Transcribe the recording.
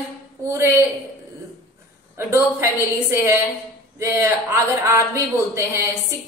पूरे dog family से है। अगर आदमी बोलते हैं, सिख।